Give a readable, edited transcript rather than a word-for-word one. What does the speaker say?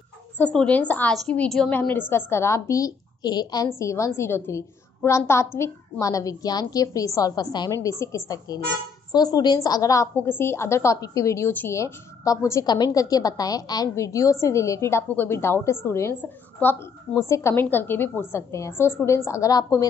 So students, आज की video में हमने डिस्कस करा BANC 103 पुरातात्विक मानव विज्ञान के free solve assignment basic पुस्तक के लिए। सो स्टूडेंट्स, अगर आपको किसी अदर टॉपिक की वीडियो चाहिए तो आप मुझे कमेंट करके बताएं, एंड वीडियो से रिलेटेड आपको कोई भी डाउट है स्टूडेंट्स तो आप मुझसे कमेंट करके भी पूछ सकते हैं। सो स्टूडेंट्स, अगर आपको मेरा